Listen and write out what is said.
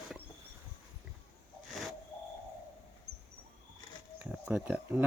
ครับก็จะ